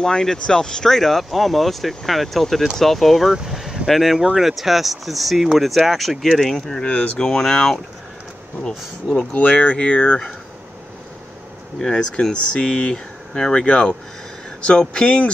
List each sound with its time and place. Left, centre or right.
0.0 s speech: centre
6.9 s speech: left
7.2 s speech: centre
9.3 s speech: left
11.8 s speech: centre